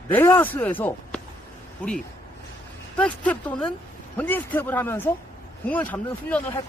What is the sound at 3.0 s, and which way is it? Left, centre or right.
A man's voice, centre.